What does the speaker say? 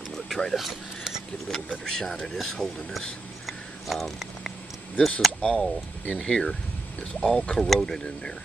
I'm going to try to get a little better shot of this, holding this. This is all in here. It's all corroded in there.